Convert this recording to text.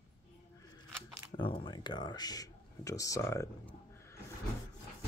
Oh my gosh, I just saw it.